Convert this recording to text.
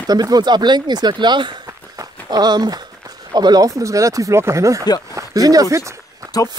Damit wir uns ablenken, ist ja klar. Aber laufen ist relativ locker, ne? Ja. Wir sind ja fit. Top.